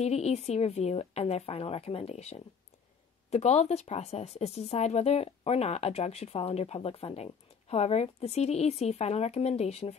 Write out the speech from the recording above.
CDEC review and their final recommendation. The goal of this process is to decide whether or not a drug should fall under public funding. However, the CDEC final recommendation for